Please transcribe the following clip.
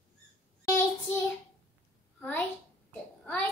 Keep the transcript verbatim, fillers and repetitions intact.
Gente, oi, oi.